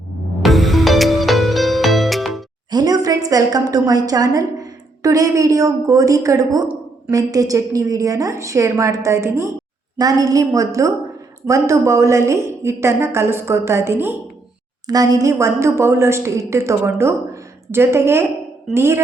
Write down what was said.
Hello friends, welcome to my channel. Today video ಗೋಧಿ ಕಡುಬು ಮೆಂತ್ಯ ಚಟ್ನಿ ವಿಡಿಯೋನ ಶೇರ್ ಮಾಡ್ತಾ ಇದ್ದೀನಿ. ನಾನಿಲ್ಲಿ ಮೊದಲು ಒಂದು ಬೌಲಲ್ಲಿ ಹಿಟ್ಟನ್ನು ಕಲಿಸ್ಕೊತಾ ಇದ್ದೀನಿ. ನಾನಿಲ್ಲಿ ಒಂದು ಬೌಲಷ್ಟು ಹಿಟ್ಟು ತೊಗೊಂಡು ಜೊತೆಗೆ ನೀರನ್ನು.